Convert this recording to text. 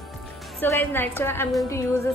So guys, next I'm going to use a